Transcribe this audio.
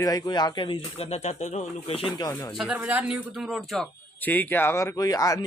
भाई कोई आके विजिट करना चाहता है तो लोकेशन क्या होने वाली है? सदर बाजार, न्यू कुतुब रोड चौक। ठीक है, अगर कोई।